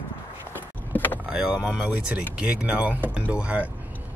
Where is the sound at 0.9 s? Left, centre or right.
Left.